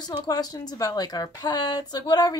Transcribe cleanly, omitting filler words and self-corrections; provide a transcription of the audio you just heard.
Personal questions about like our pets, like whatever.